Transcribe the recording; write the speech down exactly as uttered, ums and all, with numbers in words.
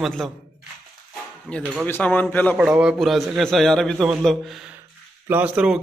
मतलब ये देखो अभी सामान फैला पड़ा हुआ है पूरा ऐसा कैसा यार, अभी तो मतलब प्लास्टर हो।